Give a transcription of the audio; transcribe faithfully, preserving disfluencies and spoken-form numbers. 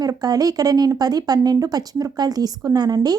మిరపకాయలు ఇక్కడ నేను పది పన్నెండు పచ్చిమిరపకాయలు తీసుకున్నానండి.